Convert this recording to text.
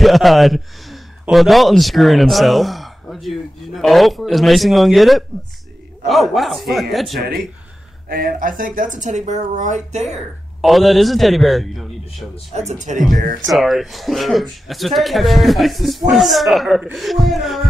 God. Well, Dalton's screwing himself. Did you not Oh, is Mason going to get it? Let's see. Oh, wow. Fuck, that teddy. And I think that's a teddy bear right there. Oh, that is a teddy bear. You don't need to show the screen. That's a teddy bear. Sorry. That's what the teddy bear. Winner. Sorry. Winner.